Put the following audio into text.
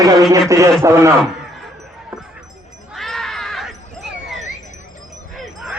విజ్ఞప్తి చేస్తా ఉన్నాం.